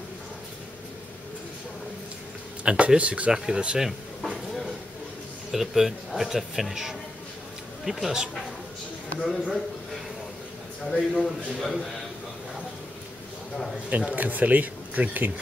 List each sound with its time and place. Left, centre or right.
2.6 s speech: centre
3.3 s speech: centre
4.2 s a sound: centre
5.5 s a man's voice: centre
9.2 s a man's voice: centre
10.9 s a man's voice: centre
13.8 s speech: right